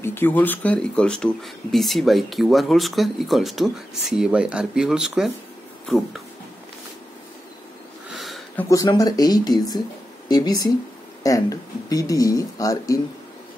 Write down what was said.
PQ whole square equals to BC by QR whole square equals to CA by RP whole square, proved. Now question number 8 is ABC and BDE are in